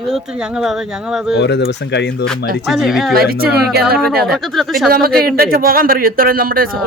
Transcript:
ജീവിതത്തിൽ ഞങ്ങളത് ഓരോ ദിവസം കഴിയും തോറും മരിച്ച് ജീവിക്കുക മരിച്ചു ജീവിക്കാന്ന് പറഞ്ഞാൽ പിന്നെ ഉറക്കത്തിലൊക്കെ ശബ്ദം നമുക്ക് ഇട്ടച്ച് പോകാൻ പറയും. ഇത്രയും നമ്മുടെ.